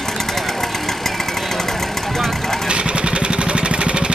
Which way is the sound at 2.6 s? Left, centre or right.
Right.